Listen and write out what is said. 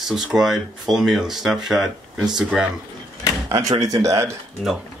Subscribe, follow me on Snapchat, Instagram. Antra, anything to add? No.